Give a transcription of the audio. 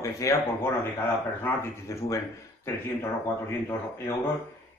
Que sea, pues bueno, de cada persona te suben 300 o 400 euros.